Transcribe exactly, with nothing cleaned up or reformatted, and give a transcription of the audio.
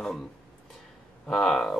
Um, uh,